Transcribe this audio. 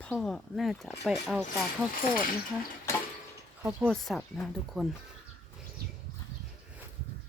พ่อน่าจะไปเอากากข้าวโพดนะคะ ข้าวโพดสับนะคะทุกคน